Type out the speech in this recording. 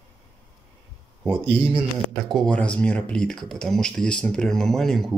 Вот. И именно такого размера плитка, потому что если, например, мы маленькую